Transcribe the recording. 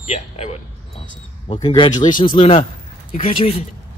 Yeah, I would. Awesome. Well, congratulations, Luna. You graduated.